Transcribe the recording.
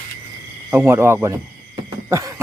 เอาหวดออกบ่นี่